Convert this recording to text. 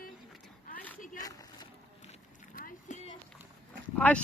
Ayşe gel. Ayşe. Ayşe.